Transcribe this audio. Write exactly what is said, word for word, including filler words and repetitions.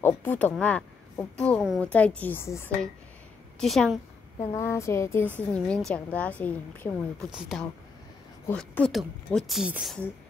我不懂啊，我不懂我在几十岁，就像跟那些电视里面讲的那些影片，我也不知道，我不懂我几时。